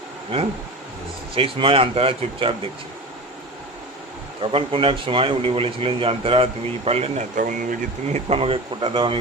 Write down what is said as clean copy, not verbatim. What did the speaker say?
হ্যাঁ, সেই সময় আন্তারা চুপচাপ দেখছিল। তখন কোনো এক সময় উনি বলেছিলেন যে আন্তারা তুমি পারলে না, তখন উনি বলছে তুমি তো আমাকে খোঁটা দাও, আমি।